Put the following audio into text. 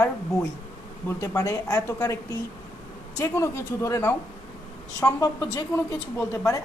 বই বলতে পারে, আয়তকার একটি যে কোনো কিছু ধরে নাও, সম্ভাব্য যে কোনো কিছু বলতে পারে।